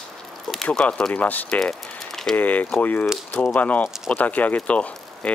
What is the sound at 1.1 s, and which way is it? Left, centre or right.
Speech, left.